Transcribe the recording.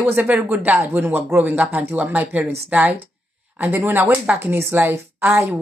He was a very good dad when we were growing up until my parents died. And then when I went back in his life, I